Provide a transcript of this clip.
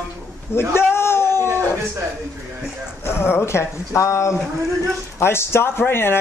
Like, no! I missed that entry. Yeah. Oh, okay. I stopped writing and